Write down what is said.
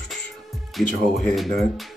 Get your whole head done.